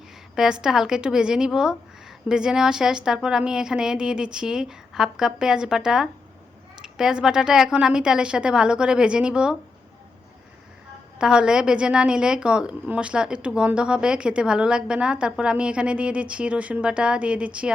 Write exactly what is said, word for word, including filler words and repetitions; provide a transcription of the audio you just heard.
পেঁয়াজটা হালকা একটু ভেজে নিব। ভেজে নেওয়া শেষ। তারপর আমি এখানে দিয়ে দিচ্ছি হাফ কাপ পেঁয়াজ বাটা। পেঁয়াজ বাটাটা এখন আমি তেলের সাথে ভালো করে ভেজে নিব। তাহলে ভেজে না নিলে মশলা একটু গন্ধ হবে, খেতে ভালো লাগবে না। তারপর আমি এখানে দিয়ে দিচ্ছি রসুন বাটা, দিয়ে দিচ্ছি।